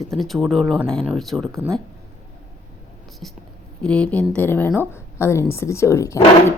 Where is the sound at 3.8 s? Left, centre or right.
Centre.